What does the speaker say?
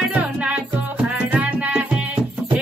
Corona को हराना है।